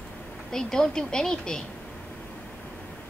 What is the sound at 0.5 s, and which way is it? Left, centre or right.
Speech, centre.